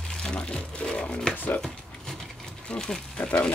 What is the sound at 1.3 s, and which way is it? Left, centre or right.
Speech, left.